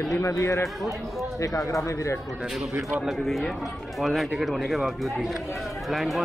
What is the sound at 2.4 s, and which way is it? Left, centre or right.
Speech, centre.